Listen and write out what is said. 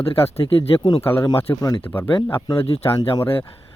আমাদের কাছ থেকে যে কোনো কালারের মাছের পোনা নিতে পারবেন। আপনারা যদি চান যে আমার